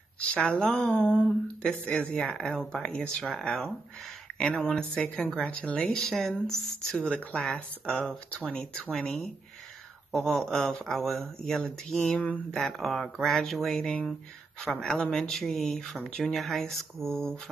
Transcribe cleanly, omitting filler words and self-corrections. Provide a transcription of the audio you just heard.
Shalom, this is Yael Bat Yisrael, and I want to say congratulations to the class of 2020, all of our Yeladim that are graduating from elementary, from junior high school,